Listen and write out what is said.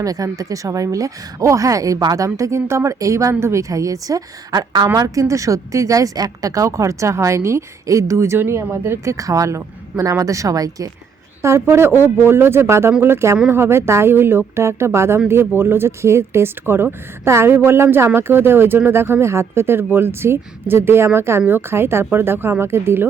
এখান থেকে সবাই মিলে। ও হ্যাঁ, এই বাদামটা কিন্তু আমার এই বান্ধবী খাইয়েছে। আর আমার কিন্তু সত্যি গাইস 1 টাকাও খরচা হয়নি, এই দুজনই আমাদেরকে খাওয়ালো, মানে আমাদের সবাইকে। তারপরে ও বলল যে বাদামগুলো কেমন হবে, তাই ওই লোকটা একটা বাদাম দিয়ে বলল যে খেয়ে টেস্ট করো। তাই আমি বললাম যে আমাকেও দে, ওই জন্য দেখো আমি হাত পেতে বলছি যে দে আমাকে, আমিও খাই। তারপরে দেখো আমাকে দিল।